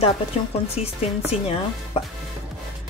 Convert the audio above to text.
Dapat yung consistency niya.